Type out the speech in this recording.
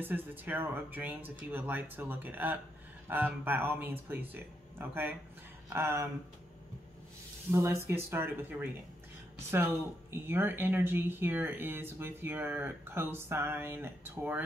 This is the Tarot of Dreams. If you would like to look it up, by all means, please do. Okay? But let's get started with your reading. So your energy here is with your cosign Taurus.